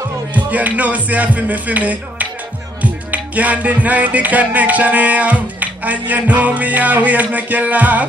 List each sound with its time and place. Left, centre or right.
0.3 s music: centre